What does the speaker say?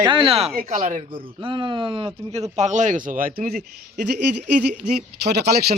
তাই না? এই কালারের গরু। না না না না, না, তুমি কিন্তু পাগলা হয়ে গেছো ভাই। তুমি যে এই যে ছয়টা কালেকশন।